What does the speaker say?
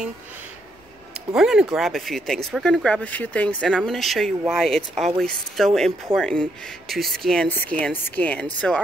We're going to grab a few things. We're going to grab a few things, and I'm going to show you why it's always so important to scan, scan, scan. So